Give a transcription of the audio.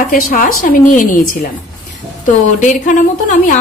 থাকে শাঁস আমি নিয়ে নিয়েছিলাম। তো দেড়খানা মতন আমি।